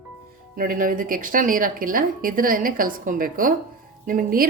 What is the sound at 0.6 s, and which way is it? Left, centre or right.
Speech, right.